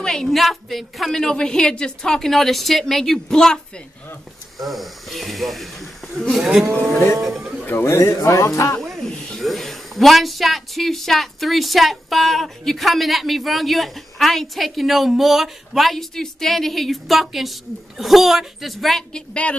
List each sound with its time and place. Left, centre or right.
0.0 s a woman's voice: centre
4.6 s speech: centre
7.8 s speech: left
9.0 s speech: centre
9.4 s speech: centre
19.1 s a woman's voice: centre